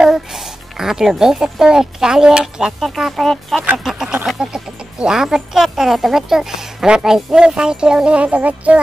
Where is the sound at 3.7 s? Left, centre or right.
Centre.